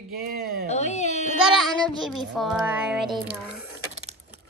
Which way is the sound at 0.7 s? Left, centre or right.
Left.